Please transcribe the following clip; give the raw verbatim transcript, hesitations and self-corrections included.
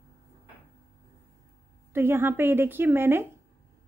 तो यहाँ पे ये देखिए मैंने।